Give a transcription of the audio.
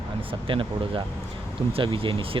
आणि सत्यानं पुढं जा. तुमचा विजय निश्चित.